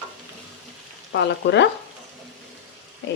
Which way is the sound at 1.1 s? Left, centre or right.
Left.